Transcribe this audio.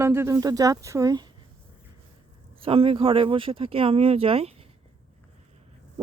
যে তুমি তো যাচ্ছই, আমি ঘরে বসে থাকি, আমিও যাই।